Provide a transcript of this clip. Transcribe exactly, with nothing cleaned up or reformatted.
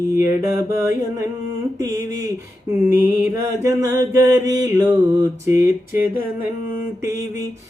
ఎడబాయనంటివి, నీ రాజనగరిలో చేర్చెదనంటివి.